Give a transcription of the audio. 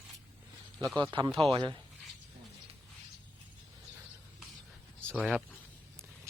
แล้วก็ทำท่อใช่ไหม สวยครับ